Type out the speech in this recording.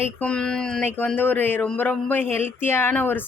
இன்னைக்கு வந்து ஒரு ரொம்ப ரொம்ப ஹெல்த்தியான ஒரு